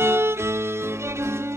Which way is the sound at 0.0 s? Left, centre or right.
Right.